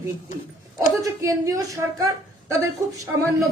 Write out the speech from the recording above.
বৃদ্ধি, অথচ কেন্দ্রীয় সরকার তাদের খুব সামান্য।